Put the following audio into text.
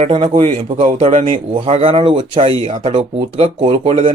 పర్యటనకు ఎంపికవుతాడని ఊహాగానాలు వచ్చాయి. అతడు పూర్తిగా కోలుకోలేదని.